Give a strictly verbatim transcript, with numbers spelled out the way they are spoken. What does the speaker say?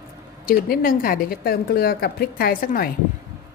จืดนิดนึงค่ะ เดี๋ยวจะเติมเกลือกับพริกไทยสักหน่อย